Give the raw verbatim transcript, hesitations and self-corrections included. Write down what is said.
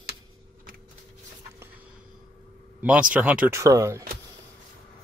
Monster Hunter Tri.